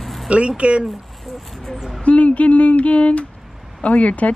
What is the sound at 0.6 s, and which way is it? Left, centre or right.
Speech, right.